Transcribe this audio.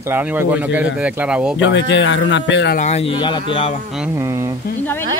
Declararon igual cuando que se te declara vos. Yo me quedé agarré una piedra a la Angie y ya la tiraba. Y no ha venido.